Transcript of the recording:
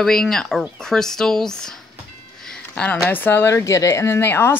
Crystals. I don't know, so I let her get it. And then they also